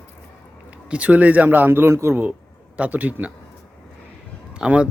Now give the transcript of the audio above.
কিছু হলেই যে আমরা আন্দোলন করব তা তো ঠিক না। আমার।